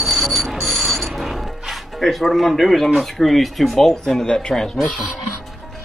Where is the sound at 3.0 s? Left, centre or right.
Centre.